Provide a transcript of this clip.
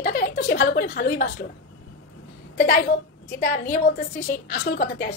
তো সে ভালো করে ভালোই বাসলো না। তো যাই হোক, যেটা নিয়ে বলতেছি সেই আসল কথাতে আসি।